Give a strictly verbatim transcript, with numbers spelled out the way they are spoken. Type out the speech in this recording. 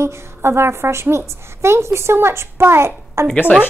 Of our fresh meats. Thank you so much, but I guess I